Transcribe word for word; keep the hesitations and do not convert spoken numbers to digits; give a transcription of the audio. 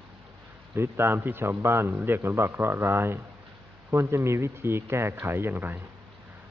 หรือตามที่ชาวบ้านเรียกกันว่าเคราะห์ร้าย ควรจะมีวิธีแก้ไขอย่างไร